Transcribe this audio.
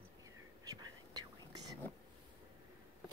Either. It was probably like 2 weeks.